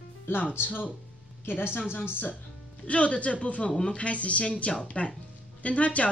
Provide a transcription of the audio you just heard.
老抽，给它上上色。肉的这部分我们开始先搅拌，等它搅。